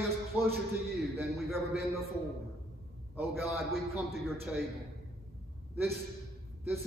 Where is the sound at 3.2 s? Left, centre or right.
Centre.